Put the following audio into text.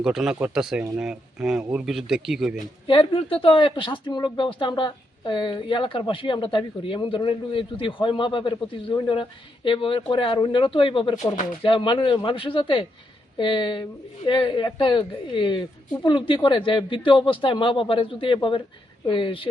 ঘটনা করতেছে, মানে হ্যাঁ, ওর বিরুদ্ধে কি কইবেন? এর বিরুদ্ধে তো একটা শাস্তিমূলক ব্যবস্থা আমরা এই এলাকার বাসী আমরা দাবি করি। এমন ধরনের লোক যদি হয় মা বাবার প্রতি যদি অন্যরা এভাবে করে, আর অন্যরা তো এইভাবে করবো, যা মানুষের যাতে একটা উপলব্ধি করে যে বৃদ্ধ অবস্থায় মা বাবারে যদি এভাবে সে।